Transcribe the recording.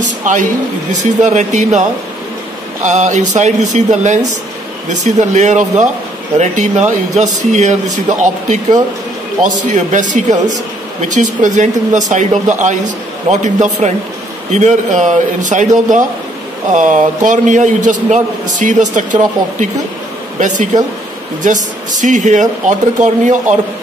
Eye, this is the retina. Inside this is the lens. This is the layer of the retina. You just see here, this is the optic vesicles, which is present in the side of the eyes, not in the front. Inner inside of the cornea, you just not see the structure of optic vesicle. You just see here outer cornea or